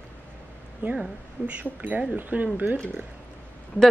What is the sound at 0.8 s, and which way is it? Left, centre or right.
Speech, right.